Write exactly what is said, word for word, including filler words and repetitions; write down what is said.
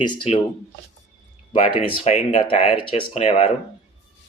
వాటిని స్వయంగా తయారు చేసుకునేవారు.